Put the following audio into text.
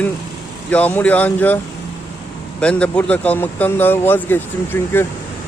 Yağmur yağınca ben de burada kalmaktan da vazgeçtim çünkü.